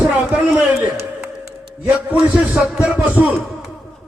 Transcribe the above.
रावतरांना मिळाली आहे. 1970 पासून.